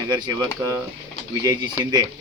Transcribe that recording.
नगरसेवक विजयजी शिंदे.